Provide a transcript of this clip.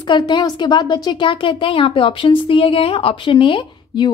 करते हैं। उसके बाद बच्चे क्या कहते हैं, यहाँ पे ऑप्शंस दिए गए हैं। Option A you